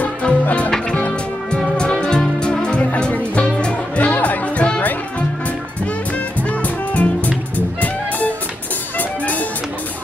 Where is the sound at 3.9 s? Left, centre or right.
Left.